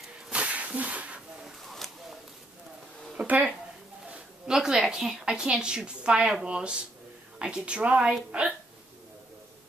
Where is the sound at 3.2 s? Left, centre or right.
Right.